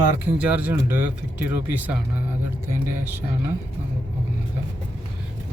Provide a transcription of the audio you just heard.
Parking charge ഉണ്ട്, 50 റുപ്പീസാണ്. അതെടുത്തതിന്റെ ശേഷമാണ് നമ്മൾ പോകുന്നത്.